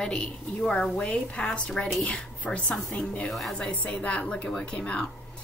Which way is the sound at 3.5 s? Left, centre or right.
Left.